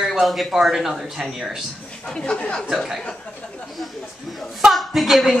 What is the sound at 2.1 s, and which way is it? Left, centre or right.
Speech, centre.